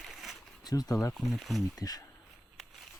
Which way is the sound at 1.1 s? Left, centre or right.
Centre.